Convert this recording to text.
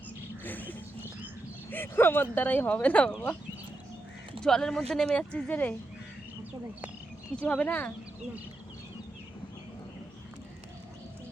আমার দ্বারাই হবে না বাবা। জলের মধ্যে নেমে যাচ্ছিস যে রে, কিছু হবে না? না।